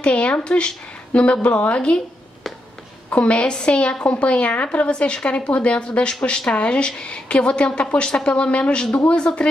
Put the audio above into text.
Atentos no meu blog, comecem a acompanhar para vocês ficarem por dentro das postagens, que eu vou tentar postar pelo menos 2 ou 3